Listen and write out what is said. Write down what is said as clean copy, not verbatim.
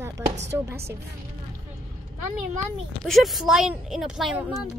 That, but it's still massive. Mommy, mommy. We should fly in a plane.